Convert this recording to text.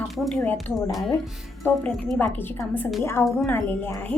झाकून ठेवूयात थोडा वेळ. तोपर्यंत मी बाकीची कामं सगळी आवरून आलेली आहे.